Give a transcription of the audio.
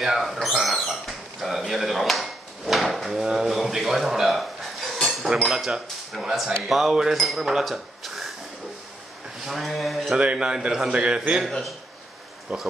Roja naranja. Cada día le toca una. Lo complicado es la morada. Remolacha. Remolacha ahí. Power es remolacha. No tenéis nada interesante que decir. Coge.